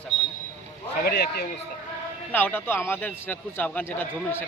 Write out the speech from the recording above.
ওখানে। সবারই একই অবস্থা? না, ওটা তো আমাদের শ্রীনাথপুর চা বাগান যেটা জমি সেটা।